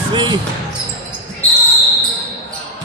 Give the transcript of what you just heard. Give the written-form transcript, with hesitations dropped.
Fri.